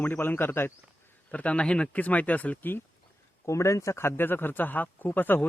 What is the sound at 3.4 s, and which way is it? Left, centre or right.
Speech, left.